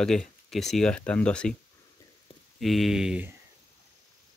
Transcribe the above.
Que siga estando así. Y